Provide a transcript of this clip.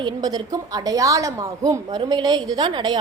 என்பதற்கும் அடையாளமாகும். மறுமையிலே இதுதான் அடையாளம்.